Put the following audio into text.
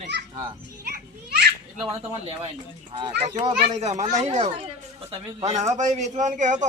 હા. એટલે મને તમારે લેવાય નહીં. હા, કશો વાંધો નહીં, તો અમારે નહીં લેવું. પણ તમે પણ હવે ભાઈ વેચવાનું કે હતો.